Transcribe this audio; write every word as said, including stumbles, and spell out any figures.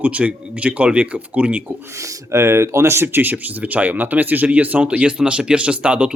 czy gdziekolwiek w kurniku. E, One szybciej się przyzwyczają. Natomiast jeżeli jest, są, to jest to nasze pierwsze stado,